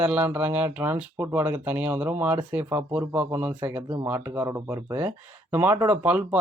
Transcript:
தரலான்றாங்க. Transport வாடகை தனியாக வந்துடும். மாடு சேஃபாக பொறுப்பாக கொண்டு வந்து சேர்க்கறது மாட்டுக்காரோட பொறுப்பு. இந்த மாட்டோட பல்.